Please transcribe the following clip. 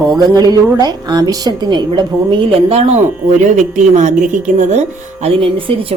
ഭോഗങ്ങളിലൂടെ ആവശ്യത്തിന് ഇവിടെ ഭൂമിയിൽ എന്താണോ ഓരോ വ്യക്തിയും ആഗ്രഹിക്കുന്നത് അതിനനുസരിച്ച്.